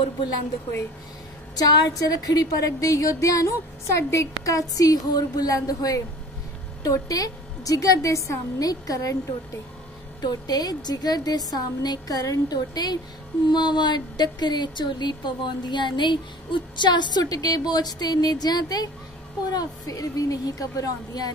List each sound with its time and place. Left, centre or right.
1.6 s a woman's voice: left
10.2 s a woman's voice: left